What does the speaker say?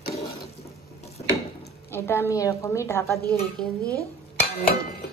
এটা আমি এরকমই ঢাকা দিয়ে রেখে দিয়ে আমি।